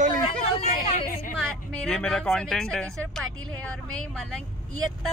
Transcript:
ये मेरा कंटेंट है। किशोर पाटिल है और मैं मलंग इयत्ता।